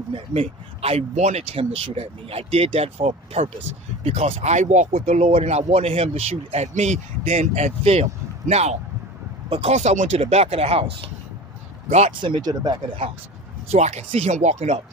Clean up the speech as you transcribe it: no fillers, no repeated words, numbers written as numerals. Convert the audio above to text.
At me. I wanted him to shoot at me. I did that for a purpose because I walk with the Lord and I wanted him to shoot at me, then at them. Now, because I went to the back of the house, God sent me to the back of the house so I can see him walking up.